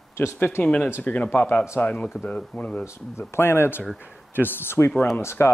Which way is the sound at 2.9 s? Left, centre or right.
Left.